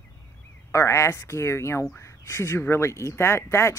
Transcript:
Or ask you, you know, should you really eat that? That